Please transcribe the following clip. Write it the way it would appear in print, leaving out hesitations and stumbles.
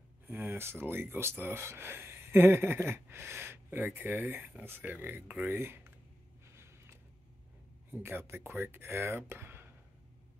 Yeah, it's illegal stuff. Okay, I say we agree. Got the quick app.